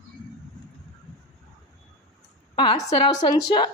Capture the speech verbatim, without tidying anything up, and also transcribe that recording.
पहा, सराव संच.